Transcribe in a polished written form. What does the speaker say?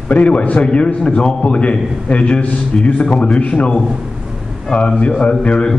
But anyway, so here is an example again. Edges, you use the convolutional neural